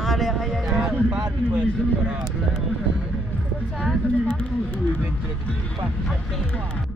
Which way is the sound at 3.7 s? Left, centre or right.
Centre.